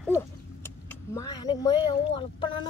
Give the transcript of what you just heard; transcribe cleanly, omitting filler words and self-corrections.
អូម៉ែអានេះមេអូអាប៉ុណ្ណា។